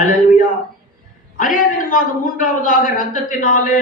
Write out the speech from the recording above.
அல்லேலூயா. அதே விதமாக மூன்றாவதாக ரத்தத்தினாலே.